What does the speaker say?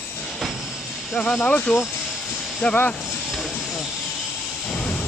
小凡拿了手，小凡。